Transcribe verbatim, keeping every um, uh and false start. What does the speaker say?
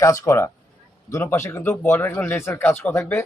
কাজ করা, দুটো পাশে কিন্তু বর্ডার একদম লেসের কাজ করা থাকবে।